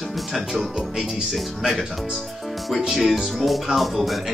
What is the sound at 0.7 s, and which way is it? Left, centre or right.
Music, centre.